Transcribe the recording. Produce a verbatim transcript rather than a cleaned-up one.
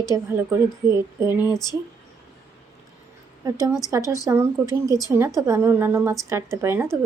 কেটে ভালো করে ধুয়ে নিয়েছি। লইট্টা মাছ কাটার তেমন কঠিন কিছুই না, তবে আমি অন্যান্য মাছ কাটতে পারি না, তবে।